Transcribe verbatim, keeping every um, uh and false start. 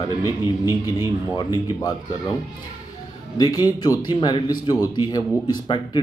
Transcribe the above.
बारे में, इवनिंग की नहीं मॉर्निंग की बात कर रहा हूँ। देखिए, चौथी मेरिट लिस्ट जो होती है वो एक्सपेक्टेड।